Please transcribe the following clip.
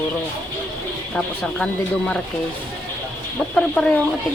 Tapos ang Candido Marquez. Ba't pare-pareho ang ating